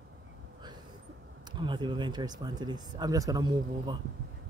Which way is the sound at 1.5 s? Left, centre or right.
Centre.